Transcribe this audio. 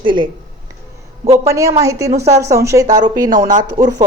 दिले. गोपनीय माहितीनुसार संशयित आरोपी नवनाथ उर्फ.